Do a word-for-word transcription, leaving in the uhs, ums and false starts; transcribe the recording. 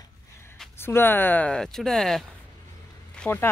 சுட சுட போட்டால்.